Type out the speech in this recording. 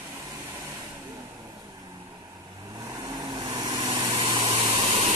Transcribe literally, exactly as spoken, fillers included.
(no speech)